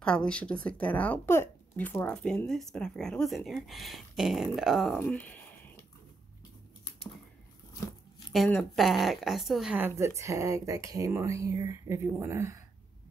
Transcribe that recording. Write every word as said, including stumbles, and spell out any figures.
Probably should have took that out, but before I filmed this, but I forgot it was in there. And um, in the back, I still have the tag that came on here if you wanna.